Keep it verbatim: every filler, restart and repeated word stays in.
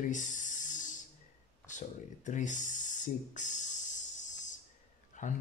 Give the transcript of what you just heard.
Three, sorry, three six hundred.